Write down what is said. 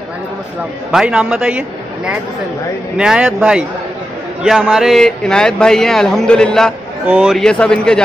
वालेकुम अस्सलाम। भाई नाम बताइए। न्यायत हुसैन। न्यायत भाई, ये हमारे इनायत भाई हैं अल्हम्दुलिल्लाह, और ये सब इनके।